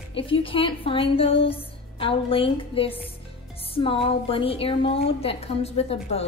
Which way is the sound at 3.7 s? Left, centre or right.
Centre.